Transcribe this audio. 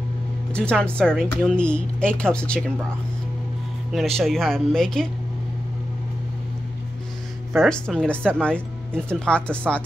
For 2 times serving, you'll need 8 cups of chicken broth. I'm going to show you how I make it. First, I'm going to set my Instant Pot to saute.